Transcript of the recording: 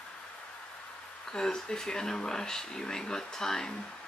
Because if you're in a rush, you ain't got time.